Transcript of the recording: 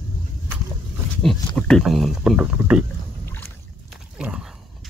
Gede teman-teman, bener gede. Nah,